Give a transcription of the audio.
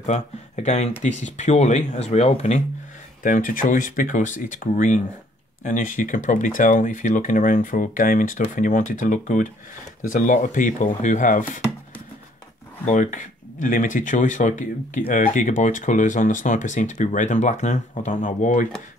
Again, this is purely, as we open it, down to choice because it's green. And as you can probably tell, if you're looking around for gaming stuff and you want it to look good, there's a lot of people who have like limited choice, like Gigabyte's colours on the Sniper seem to be red and black now. I don't know why.